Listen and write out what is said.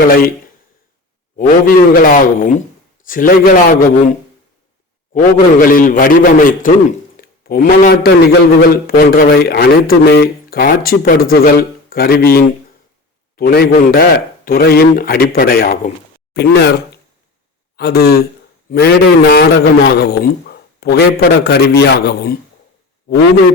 ஓவியங்களாகவும் சிலைகளாகவும் கோபுரங்களில் வடிவமைத்தும் பொம்மலாட்ட நிகழ்வுகள் போன்றவை அனைத்துமே காட்சிப்படுத்துதல் கருவியின் துணை கொண்ட துறையின் அடிப்படையாகும். பின்னர் அது மேடை நாடகமாகவும் புகைப்பட கருவியாகவும் ஊமை.